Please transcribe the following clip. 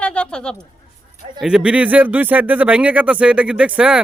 যাচ্ছে যাবো। এই যে ব্রিজের দুই সাইড দিয়ে যে ভেঙে গেছে, এটা কি দেখছেন?